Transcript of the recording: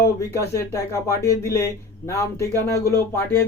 বিকাশের টাকা পাঠিয়ে দিলে নাম ঠিকানাগুলো পাঠিয়ে।